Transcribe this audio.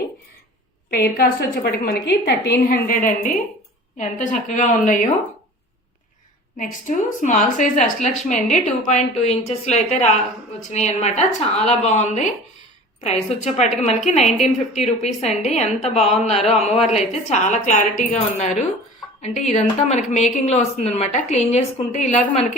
పేర్ cost వచ్చేప్పటికి మనకి 1300 అండి. ఎంత చక్కగా ఉన్నాయో. Next small size Ashtalakshmi అండి. 2.2 ఇంచెస్లో అయితే వచ్చినాయి అనమాట. చాలా బాగుంది. ప్రైస్ వచ్చేపాటికి మనకి 1950 రూపీస్ అండి. ఎంత బాగున్నారో అమ్మవార్లు అయితే చాలా క్లారిటీగా ఉన్నారు. అంటే ఇదంతా మనకి మేకింగ్లో వస్తుందన్నమాట. క్లీన్ చేసుకుంటే ఇలాగ మనకి.